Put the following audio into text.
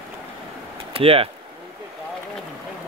Yeah.